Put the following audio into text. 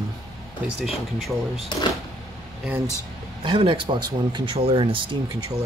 PlayStation controllers. And I have an Xbox One controller and a Steam controller.